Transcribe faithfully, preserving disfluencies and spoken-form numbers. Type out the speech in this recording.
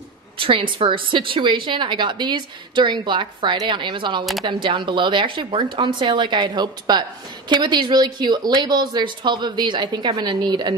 transfer situation. I got these during Black Friday on Amazon. I'll link them down below. They actually weren't on sale like I had hoped, but came with these really cute labels. There's twelve of these. I think I'm gonna need